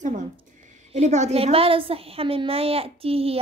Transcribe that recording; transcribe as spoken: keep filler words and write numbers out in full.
تمام. اللي بعديها. العبارة الصحيحة مما يأتي هي.